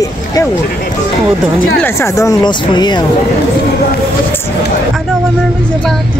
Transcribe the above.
Ewo, hold on. E be like say I don lost for here. I don't wanna reason about.